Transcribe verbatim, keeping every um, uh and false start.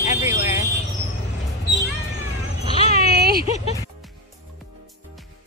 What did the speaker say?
Everywhere. Hi!